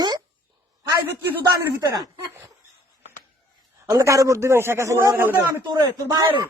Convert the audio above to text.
হাইবে কিছু দানের ভিতরে। আপনি কারে ভোট দিবেন, শেখ হাসিনা না খালেদা? আমি তোরে, তোর বাইরে।